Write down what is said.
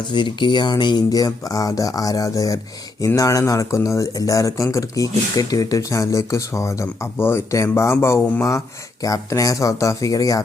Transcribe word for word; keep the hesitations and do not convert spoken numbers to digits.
കാത്തിരിക്കുകയാണ് ഇന്ത്യൻ ആരാധകർ. ഇന്നാണ് നടക്കുന്നത്. എല്ലാവർക്കും ക്രിക്കി ക്രിക്കറ്റ് യൂട്യൂബ് ചാനലിലേക്ക് സ്വാഗതം. അപ്പോൾ ടെംബ ബവുമ ക്യാപ്റ്റനായ സൗത്ത് ആഫ്രിക്കയുടെ.